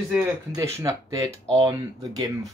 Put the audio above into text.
This is the condition update on the Gimv.